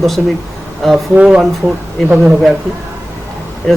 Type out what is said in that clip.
.414 এভাবে হবে আর কি। এটা।